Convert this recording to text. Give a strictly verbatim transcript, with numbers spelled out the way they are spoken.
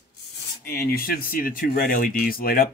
And you should see the two red L E Ds light up.